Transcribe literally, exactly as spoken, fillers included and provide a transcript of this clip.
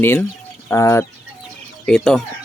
At ito.